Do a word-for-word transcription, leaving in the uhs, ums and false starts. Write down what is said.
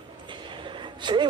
সেই।